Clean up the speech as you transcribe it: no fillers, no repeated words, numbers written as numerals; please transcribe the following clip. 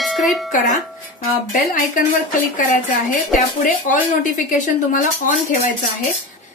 Subscribe करा, bell आयकॉनवर click करायचं आहे, त्यापुढे ऑल नोटिफिकेशन तुम्हाला ऑन ठेवायचं आहे.